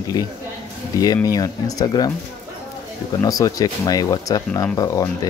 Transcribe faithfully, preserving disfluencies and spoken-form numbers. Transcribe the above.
D M me on Instagram. You can also check my WhatsApp number on the